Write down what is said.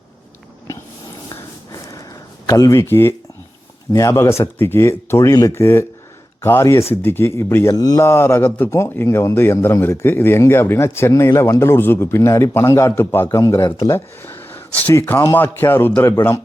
கல்விக்கு, ஞாபக சக்திக்கு, தொழிலுக்கு, காரிய சித்திக்கு, இப்படி எல்லா ரகத்துக்கும் இங்கே வந்து எந்திரம் இருக்குது. இது எங்கே அப்படின்னா சென்னையில் வண்டலூர் ஜூக்கு பின்னாடி பனங்காட்டு பாக்கம்ங்கிற இடத்துல ஸ்ரீ காமாக்கியா ருத்ரபீடம்.